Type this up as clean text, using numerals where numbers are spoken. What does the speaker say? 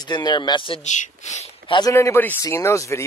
In their message? Hasn't anybody seen those videos?